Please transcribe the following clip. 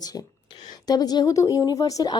তবে যেহেতু ইউনিভার্সের।